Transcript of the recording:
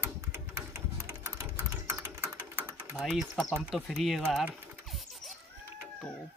भाई इसका पंप तो फ्री है यार। तो।